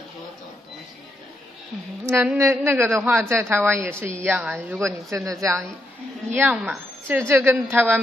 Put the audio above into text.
很多这种东西在。那个的话，在台湾也是一样啊。如果你真的这样，一样嘛，这跟台湾。